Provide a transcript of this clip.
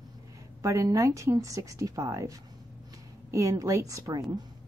But in 1965, in late spring,